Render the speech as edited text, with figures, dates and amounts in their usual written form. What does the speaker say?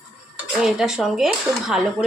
এটার সঙ্গে খুব ভালো করে।